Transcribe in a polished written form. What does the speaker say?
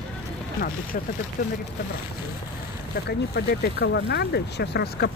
Надо сейчас это все на реставрацию. Так они под этой колоннадой сейчас раскопают.